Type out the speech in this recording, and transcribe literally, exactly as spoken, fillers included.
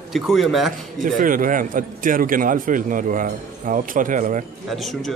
Det kunne jeg mærke i dag. Det Føler du her, og det har du generelt følt, når du har, har optrådt her, eller hvad? Ja, det synes jeg.